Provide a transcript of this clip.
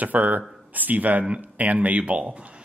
Christopher, Stephen, and Mabel.